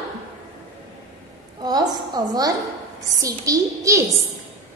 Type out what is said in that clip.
Of our city is.